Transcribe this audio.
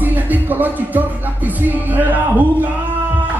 La disco, los chichorros, la piscina. La juca.